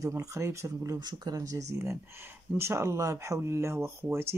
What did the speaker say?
ومن قريب، تنقول لهم شكرا جزيلا. ان شاء الله بحول الله وقوته.